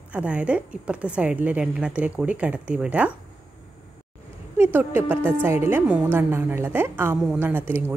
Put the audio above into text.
അതായത് ഇപ്പുറത്തെ സൈഡിൽ രണ്ടെണ്ണത്തിലെ കൂടി കടത്തി വിടുക. ഇനി തൊട്ടിപ്പുറത്തെ സൈഡിൽ മൂന്നെണ്ണമാണുള്ളത്. ആ മൂന്നെണ്ണത്തിലും കൂടി.